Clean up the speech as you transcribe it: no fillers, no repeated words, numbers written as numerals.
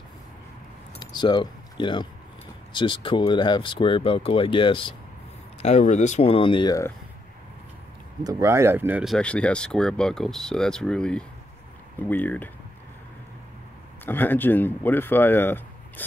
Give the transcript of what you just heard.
So, you know, it's just cooler to have square buckle, I guess. However, this one on the right, I've noticed, actually has square buckles, so that's really weird. Imagine, what if I